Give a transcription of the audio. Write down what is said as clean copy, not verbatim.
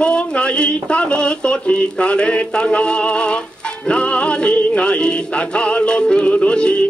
こが痛むと聞かれたが、何が痛かろ苦し。